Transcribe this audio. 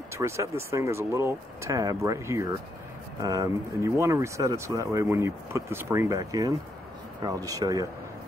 To reset this thing, there's a little tab right here, and you want to reset it so that way when you put the spring back in, I'll just show you.